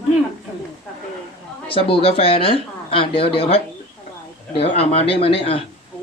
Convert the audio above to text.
สบู่กาแฟนะ อ่ะเดี๋ยว เดี๋ยวเอามานี่มานี่อ่ะ